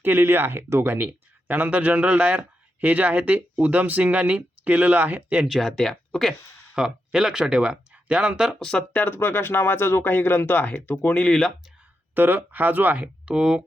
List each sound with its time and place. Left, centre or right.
0.0 s speech: right
5.5 s speech: centre
6.7 s speech: centre
8.5 s speech: centre
9.0 s speech: left; by 11.5 s centre
12.1 s speech: right; by 13.6 s centre